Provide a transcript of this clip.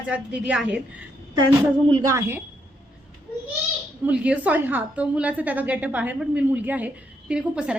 ज्या दिदी आहेत त्यांचा जो मुलगा आहे, मुलगी, सॉरी, हा तो मुलाचा त्याचा गेटअप आहे, पण मी मुलगी आहे, तिने खूप पसारा.